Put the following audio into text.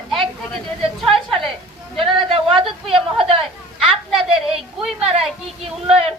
1 থেকে 2006 সালে জননেতা ওয়াদুদ ভূঁইয়া মহোদয় আপনাদের এই গুইমারায় কি কি উন্নয়ন